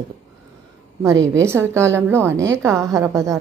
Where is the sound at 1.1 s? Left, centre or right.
Right.